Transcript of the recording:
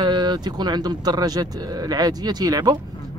تيكونوا عندهم الدراجات العادية تيلعبوا.